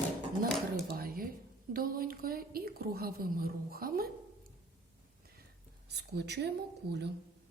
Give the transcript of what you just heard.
Накриваю долонькою і круговими рухами скочуємо кулю.